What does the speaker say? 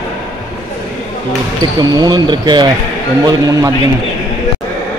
8க்கு 3ன்னு இருக்கு, 9க்கு 3 மாற்றிக்கோங்க.